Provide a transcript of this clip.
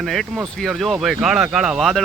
અને એટમોસ્ફિયર જો ભાઈ, કાળા કાળા વાદળા.